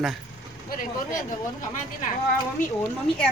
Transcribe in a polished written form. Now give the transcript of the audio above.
นะ บ่ได้กดเงินก็โอนเข้ามาที่ล่ะ บ่มีโอนบ่มีแอป